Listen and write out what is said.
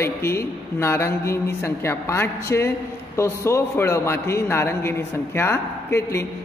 પૈકી નારંગીની સંખ્યા 5 છે, તો 100 ફળોમાંથી નારંગીની સંખ્યા કેટલી?